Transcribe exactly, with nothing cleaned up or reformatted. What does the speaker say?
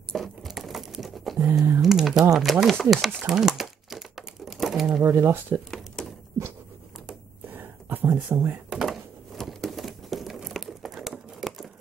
And oh my god, what is this? It's tiny. And I've already lost it. I'll find it somewhere.